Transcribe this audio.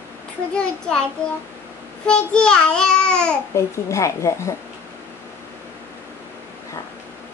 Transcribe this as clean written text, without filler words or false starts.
兔兔姐姐，飞机来了。飞机来了。好。